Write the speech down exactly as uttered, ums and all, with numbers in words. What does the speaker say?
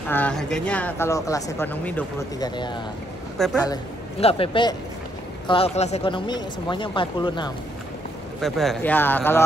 Uh, harganya kalau kelas ekonomi dua puluh tiga ya. P P? Kalau, enggak, P P. Kalau kelas ekonomi semuanya empat puluh enam. P P? Ya, kalau